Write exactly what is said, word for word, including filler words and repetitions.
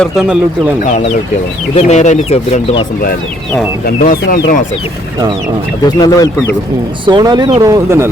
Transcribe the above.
വളർത്താൻ നല്ല കുട്ടികളാണ്. ആ, നല്ല കുട്ടികളാണ്. ഇത് നേരെ അതിന്റെ ചെറുത്, രണ്ട് മാസം പ്രായമല്ലേ? ആ. രണ്ട് മാസം, രണ്ടര മാസമൊക്കെ. ആ ആ അത്യാവശ്യം നല്ല വലിപ്പമുണ്ട് ഇത്. ഉം. സോണാലി എന്ന് പറയുന്നത് ഇതന്നെയല്ലേ?